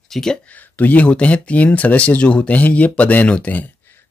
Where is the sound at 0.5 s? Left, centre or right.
Left.